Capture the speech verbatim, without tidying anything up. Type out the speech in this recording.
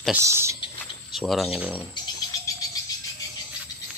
Tes suaranya teman-teman.